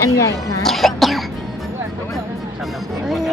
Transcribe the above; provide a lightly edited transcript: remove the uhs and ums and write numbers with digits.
อันใหญ่คะ